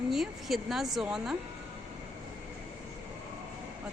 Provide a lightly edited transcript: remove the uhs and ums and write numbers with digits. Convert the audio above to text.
Вхідна зона.